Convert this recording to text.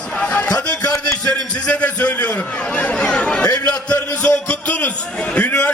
Kadın kardeşlerim, size de söylüyorum. Evlatlarınızı okuttunuz. Üniversite